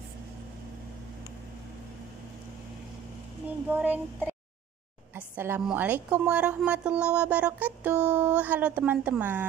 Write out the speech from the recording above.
Mie goreng teri. Assalamualaikum warahmatullahi wabarakatuh. Halo teman-teman.